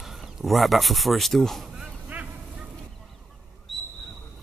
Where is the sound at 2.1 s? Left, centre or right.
Right.